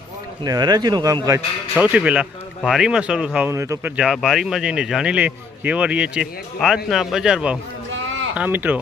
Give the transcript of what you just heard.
અને હરાજીનું કામકાજ સૌથી પહેલાં ભારીમાં શરૂ થવાનું હોય તો ભારીમાં જઈને જાણી લે કેવા રહીએ છે આજના બજાર ભાવ. હા મિત્રો.